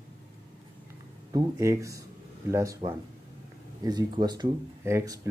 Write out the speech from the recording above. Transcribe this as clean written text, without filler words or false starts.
2x plus 1 is equals to x.